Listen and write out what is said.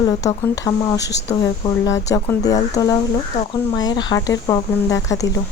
হলো তখন ঠাম্মা অসুস্থ হয়ে পড়লো, আর যখন দেয়াল তোলা হলো তখন মায়ের হার্টের প্রবলেম দেখা দিল।